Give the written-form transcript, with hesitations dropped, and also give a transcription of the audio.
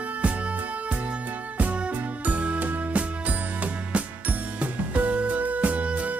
(no speech)